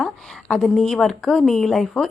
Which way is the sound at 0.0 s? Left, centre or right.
Centre.